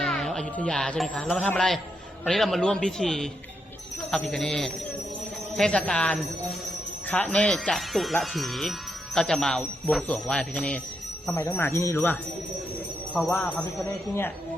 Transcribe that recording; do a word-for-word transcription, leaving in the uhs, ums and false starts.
แล้วอยุธยาใช่ไหมคะ เรามาทำอะไร วันนี้เรามาร่วมพิธี พระพิฆเนศ เทศกาลคเนศจตุรถีก็จะมาบวงสรวงไหว้พระพิฆเนศทำไมต้องมาที่นี่รู้ป่ะ เพราะว่าพระพิฆเนศที่เนี่ย